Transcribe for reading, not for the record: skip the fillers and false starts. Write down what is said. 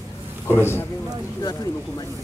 Komeza.